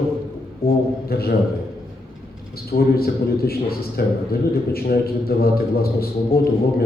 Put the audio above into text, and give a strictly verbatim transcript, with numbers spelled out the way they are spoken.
У державі створюється політична система, де люди починають віддавати власну свободу в обмін.